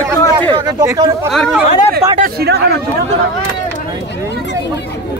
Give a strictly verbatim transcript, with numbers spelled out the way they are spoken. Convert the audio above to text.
আরে পাটা সিধা।